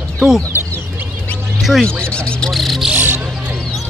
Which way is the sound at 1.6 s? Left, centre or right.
Centre.